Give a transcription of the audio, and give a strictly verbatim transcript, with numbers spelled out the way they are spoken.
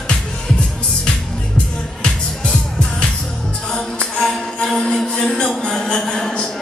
Don't seem to get into. I'm so tongue-tied, I don't even know my lines.